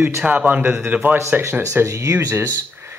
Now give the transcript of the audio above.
Tab under the device section that says users.